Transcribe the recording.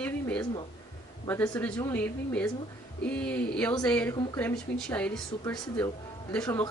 Leave-in mesmo, ó. Uma textura de um leave-in mesmo. E eu usei ele como creme de pentear, ele super se deu. Deixou meu